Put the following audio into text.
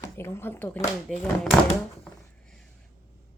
이건 판도 그냥 내려놓을게요.